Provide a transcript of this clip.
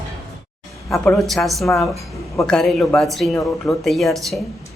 આપણો છાશમાં વઘારેલો બાજરીનો રોટલો તૈયાર છે.